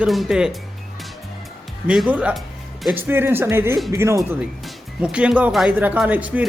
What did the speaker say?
ఉంటే మీకు ఎక్స్పీరియన్స్ అనేది బిగిన్ అవుతుంది. ముఖ్యంగా ఒక 5 రకాల ఎక్స్పీరియన్స్.